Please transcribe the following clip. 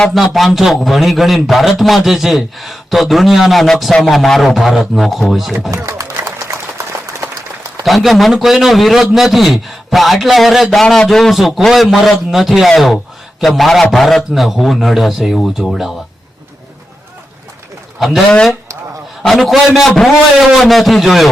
ગુજરાતના 500 ભણી ગણીને ભારતમાં જશે તો દુનિયાના નકશામાં મારો ભારત નોખો હોય છે ભાઈ. કારણ કે મન કોઈનો વિરોધ નથી, પણ આટલા વર્ષ દાણા જોઉં છું, કોઈ મરદ નથી આવ્યો કે મારા ભારતને હું નડે છે એવું જોવડાવવા. સમજાય? અને કોઈ મેં ભૂવો એવો નથી જોયો.